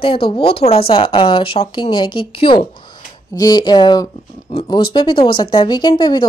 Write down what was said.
हैं, तो वो थोड़ा सा शॉकिंग है कि क्यों ये उस पर भी तो हो सकता है, वीकेंड पे भी तो।